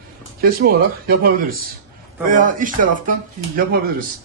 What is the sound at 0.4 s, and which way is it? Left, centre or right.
A man's voice, right.